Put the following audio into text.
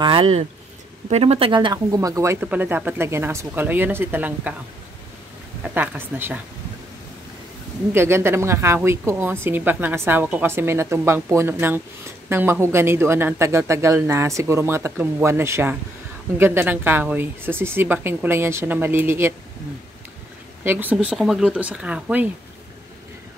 Pero matagal na akong gumagawa. Ito pala dapat lagyan ng asukal. Ayun na si Talangka. Atakas na siya. Ang gaganda ng mga kahoy ko. Oh. Sinibak ng asawa ko kasi may natumbang puno ng mahogany doon na ang tagal-tagal na. Siguro mga 3 buwan na siya. Ang ganda ng kahoy. So sisibakin ko lang yan siya na maliliit. Kaya gusto-gusto ko magluto sa kahoy.